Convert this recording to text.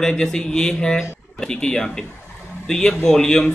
है, जैसे ये है, ठीक है, यहाँ पे तो ये वॉल्यूम।